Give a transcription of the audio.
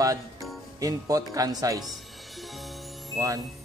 Input can size. 1.